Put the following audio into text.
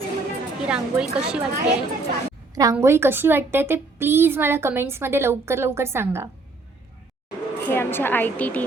ही रांगोळी कशी वाटते? रांगोळी कशी वाटते ते प्लीज मला कमेंट्समध्ये लवकर लवकर सांगा. हे आमच्या IT team.